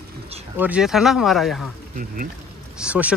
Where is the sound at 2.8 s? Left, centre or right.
Centre.